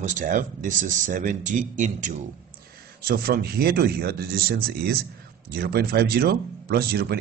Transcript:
Must have this is 70 into. So from here to here the distance is 0.50 plus 0.